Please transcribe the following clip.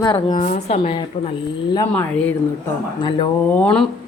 ഇറങ്ങാൻ സമയമായപ്പോൾ നല്ല മഴയായിരുന്നു കേട്ടോ. നല്ലോണം.